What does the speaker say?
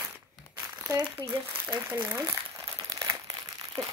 So if we just open one.